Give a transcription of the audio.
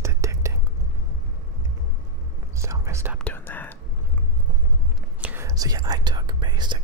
It's addicting. So I'm gonna stop doing that. So yeah, I took basic.